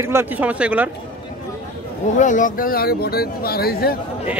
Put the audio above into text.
এগুলার কি সমস্যা? এগুলার ওগুলো লকডাউনের আগে বর্ডার পার হয়েছে।